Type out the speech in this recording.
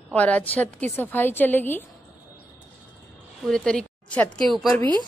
और आज छत की सफाई चलेगी पूरे तरीके, छत के ऊपर भी।